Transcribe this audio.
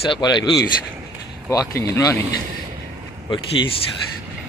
What I lose walking and running or keys to.